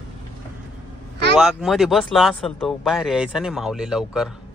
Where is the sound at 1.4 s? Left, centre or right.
Centre.